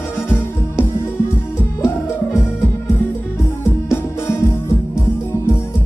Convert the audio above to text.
(no speech)